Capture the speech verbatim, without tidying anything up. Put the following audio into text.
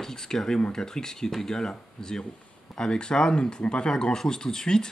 X carré moins quatre x qui est égal à zéro. Avec ça, nous ne pouvons pas faire grand-chose tout de suite.